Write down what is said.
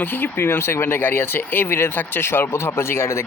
কি কি প্রিমিয়াম সেগমেন্টের গাড়ি আছে এই ভিডিওতে থাকছে। সর্বপ্রথম আপনার যে গাড়িটা।